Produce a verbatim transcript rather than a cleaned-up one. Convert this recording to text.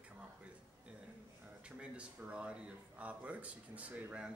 Come up with. Yeah, a tremendous variety of artworks you can see around.